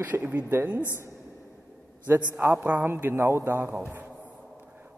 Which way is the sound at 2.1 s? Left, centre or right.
Right.